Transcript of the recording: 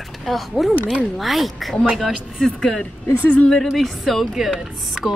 Ugh, what do men like? Oh my gosh, this is good. This is literally so good. Skull.